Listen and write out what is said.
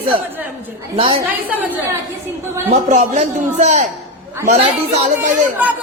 समझ रहा है मुझे. नाही. नहीं समझ रहा है. मग प्रॉब्लेम तुमचा आहे. मराठी आलं पाहिजे.